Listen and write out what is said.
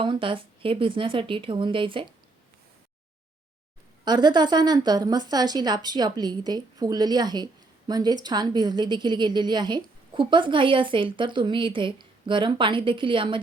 पाऊण तास हे भिजण्यासाठी ठेवून द्यायचे. अर्ध्या तासानंतर मस्त अशी लापशी आपली इथे फुगलेली आहे, म्हणजेच छान भिजली देखील गेलेली आहे. खूपच घाई असेल तर तुम्ही इथे गरम पाणी देखील यामध्ये.